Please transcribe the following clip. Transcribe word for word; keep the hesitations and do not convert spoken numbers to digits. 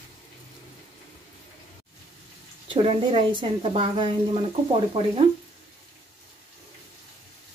చూడండి రైస్ ఎంత బాగా అయింది మనకు పొడి పొడిగా.